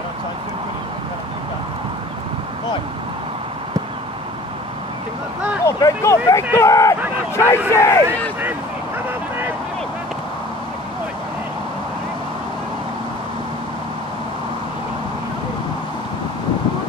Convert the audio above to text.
Go on, Ben, go on, Ben, go on! Chase it! Come on, Ben!